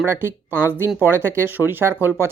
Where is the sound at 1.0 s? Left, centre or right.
Right.